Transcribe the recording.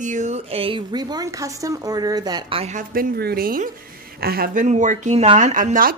You a Reborn custom order that I have been rooting, I have been working on. I'm not